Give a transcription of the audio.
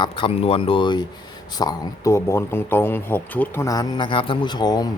คำนวณโดย 2 ตัวบนตรงๆ 6 ชุดเท่านั้นนะครับท่านผู้ชม